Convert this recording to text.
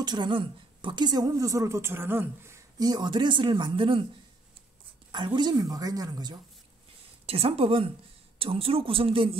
도출하는 버킷의 홈 주소를 도출하는 이 어드레스를 만드는 알고리즘이 뭐가 있냐는 거죠. 계산법은 정수로 구성된.